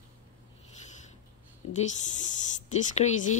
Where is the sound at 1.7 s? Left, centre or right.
Left.